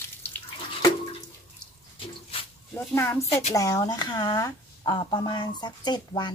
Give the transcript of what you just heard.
รดน้ำเสร็จแล้วนะคะประมาณสัก7 วัน